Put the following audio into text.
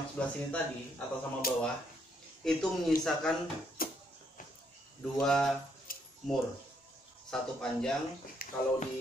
Sebelah sini tadi atau sama bawah itu menyisakan dua mur, satu panjang. Kalau di